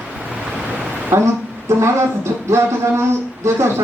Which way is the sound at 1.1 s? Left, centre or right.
Right.